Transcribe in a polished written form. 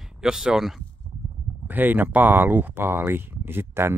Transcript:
Jos se on heinäpaalu, paali, niin sitten.